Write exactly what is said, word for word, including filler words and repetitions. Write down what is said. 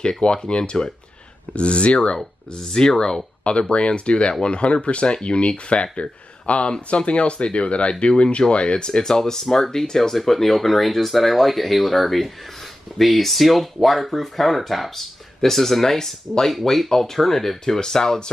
Kick walking into it. Zero, zero. Other brands do that. one hundred percent unique factor. Um, something else they do that I do enjoy, it's, it's all the smart details they put in the open ranges that I like at Haylett R V. The sealed waterproof countertops. This is a nice lightweight alternative to a solid